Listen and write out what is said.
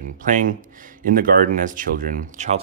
Playing in the garden as children.